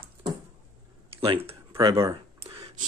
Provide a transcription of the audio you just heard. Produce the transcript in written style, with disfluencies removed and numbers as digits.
Length pry bar.